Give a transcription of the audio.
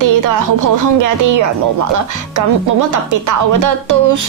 啲都係好普通嘅一啲羊毛襪啦，咁冇乜特別，但我覺得都。